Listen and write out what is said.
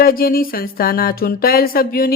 રાજ્યની સંસ્થાના ચૂંટાયેલ સભ્યોની.